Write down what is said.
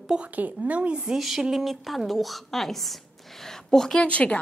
Por quê? Não existe limitador mais. Porque antigamente